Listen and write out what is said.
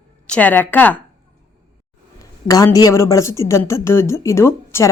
ಚರಕ. ಗಾಂಧಿಯವರು ಬಳಸುತ್ತಿದ್ದಂಥದ್ದು ಇದು.